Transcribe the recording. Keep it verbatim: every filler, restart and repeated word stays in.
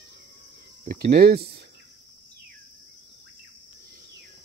Pequinês.